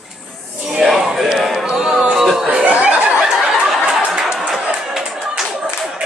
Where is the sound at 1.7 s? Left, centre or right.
Centre.